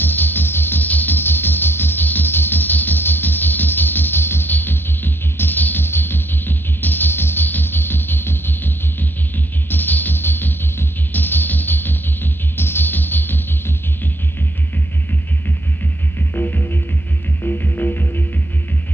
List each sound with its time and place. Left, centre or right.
0.0 s music: left
16.2 s music: left